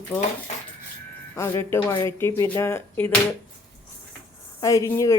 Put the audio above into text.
അപ്പോൾ അതിട്ട് വഴറ്റി പിന്നെ ഇത് അരിഞ്ഞ്.